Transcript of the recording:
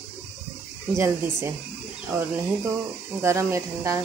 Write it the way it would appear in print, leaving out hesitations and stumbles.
जल्दी से, और नहीं तो गर्म या ठंडा।